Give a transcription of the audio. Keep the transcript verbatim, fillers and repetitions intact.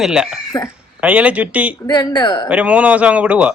ഇല്ല, കയ്യിലെ ചുറ്റി ഇത് കണ്ടോ, ഒരു മൂന്ന് ദിവസം അങ്ങ് വിടുക.